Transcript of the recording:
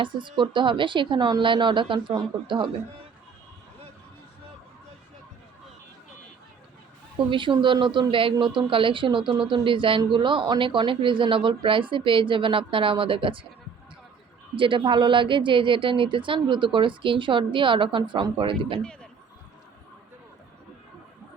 Message করতে হবে, সেখানে online order confirm করতে হবে। খুবই সুন্দর নতুন ব্যাগ, নতুন কালেকশন, নতুন নতুন ডিজাইনগুলো অনেক অনেক রিজনেবল প্রাইসে পেয়ে যাবেন আপনারা আমাদের কাছে। যেটা ভালো লাগে, যে যেটা নিতে চান দ্রুত করে স্ক্রিনশট দিয়ে অর্ডার কনফার্ম করে দিবেন।